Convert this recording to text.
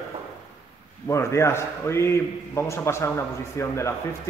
Buenos días, hoy vamos a pasar a una posición de la 50.